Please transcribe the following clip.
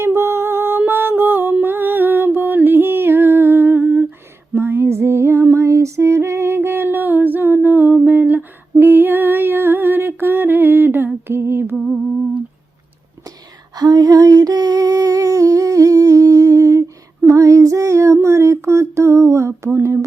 মাগো মা বলিয়া, মাই যে আমায় সেরে গেল জনমেলা গিয়া আর কারে ডাকিব। হায় হায় রে, মাই যে আমার কত আপন।